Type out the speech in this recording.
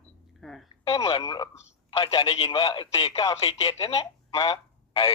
ค่ะ เอ๊ะเหมือนพระอาจารย์ได้ยินว่า4947นั่นนะมา